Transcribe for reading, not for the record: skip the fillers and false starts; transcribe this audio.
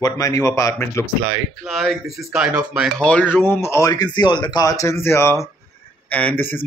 What my new apartment looks like. Like this is kind of my hall room, or you can see all the curtains here. And this is